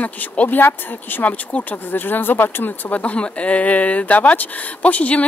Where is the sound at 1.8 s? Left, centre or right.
Left.